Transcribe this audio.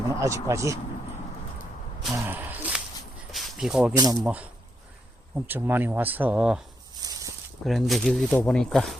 아직까지 비가 오기는 뭐 엄청 많이 와서 그런데 여기도 보니까.